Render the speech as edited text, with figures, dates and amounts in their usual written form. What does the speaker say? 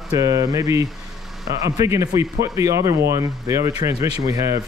Maybe, I'm thinking if we put the other one, the other transmission we have